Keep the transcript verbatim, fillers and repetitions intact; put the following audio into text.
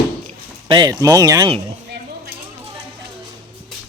แปดโมงยัง